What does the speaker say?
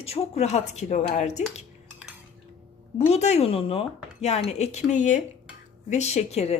Çok rahat kilo verdik. Buğday ununu yani ekmeği ve şekeri.